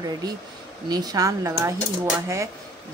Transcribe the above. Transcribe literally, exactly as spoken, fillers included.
Already निशान लगा ही हुआ है।